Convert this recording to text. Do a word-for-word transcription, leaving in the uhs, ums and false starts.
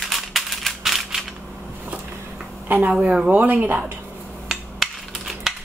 And now we are rolling it out.